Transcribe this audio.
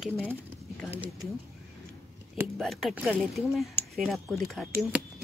के मैं निकाल देती हूँ, एक बार कट कर लेती हूँ मैं, फिर आपको दिखाती हूँ।